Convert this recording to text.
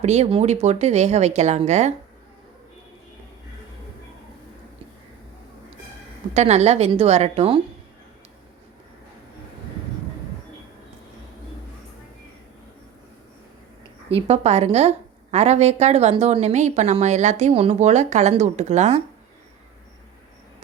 அப்படியே மூடி போட்டு வேக வைக்கலாங்க. முட்டை நல்லா வெந்து வரட்டும். இப்போ பாருங்கள், அரை வேக்காடு வந்த உடனே இப்போ நம்ம எல்லாத்தையும் ஒன்று போல் கலந்து விட்டுக்கலாம்.